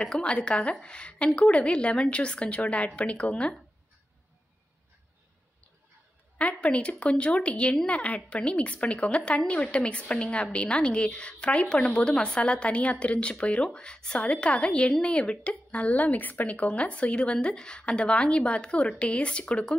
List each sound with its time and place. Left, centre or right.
0.2 s a woman's voice: centre
6.3 s speech: left